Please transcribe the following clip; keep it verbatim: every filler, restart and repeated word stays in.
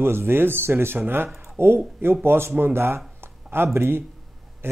Duas vezes, selecionar, ou eu posso mandar abrir.